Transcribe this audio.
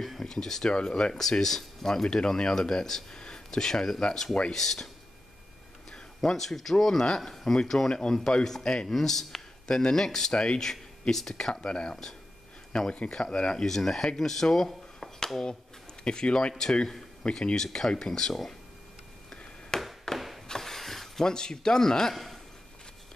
We can just do our little X's like we did on the other bits to show that that's waste. Once we've drawn that, and we've drawn it on both ends, then the next stage is to cut that out. Now we can cut that out using the Hegner saw, or if you like to, we can use a coping saw. Once you've done that,